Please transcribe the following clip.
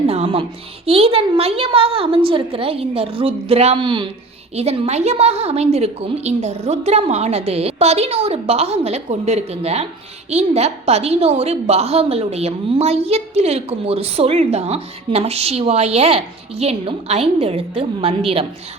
நாமம். இதன் மையமாக அமைஞ்சிருக்கிற இந்த ருத்ரம், இதன் மையமாக அமைந்திருக்கும் இந்த ருத்ரமானது 11 பாகங்களை கொண்டிருக்குங்க. இந்த 11 பாகங்களுடைய மையத்தில் இருக்கும் ஒரு சொல் தான் நம சிவாய என்னும் ஐந்தெழுத்து மந்திரம்.